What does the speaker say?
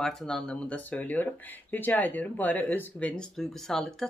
Mart'ın anlamında söylüyorum. Rica ediyorum bu ara özgüveniniz duygusallıkta.